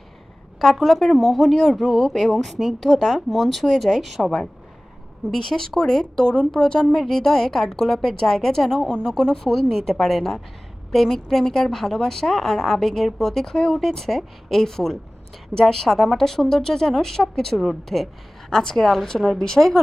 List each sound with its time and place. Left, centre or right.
0.6 s speech: centre
1.8 s speech: centre
2.0 s speech: centre
5.3 s speech: centre
17.6 s speech: centre